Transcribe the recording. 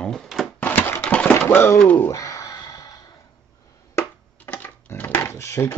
Whoa! There was a shake.